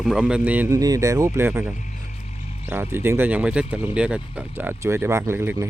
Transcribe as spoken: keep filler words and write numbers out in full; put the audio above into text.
รวมๆแบบนี้นี่ได้รูปเลยนะครับ ก็จริงๆถ้ายังไม่เสร็จกับลุงเดียก็จะช่วยแกบ้างเล็กๆ.